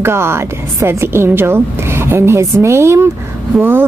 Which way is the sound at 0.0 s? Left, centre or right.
Right.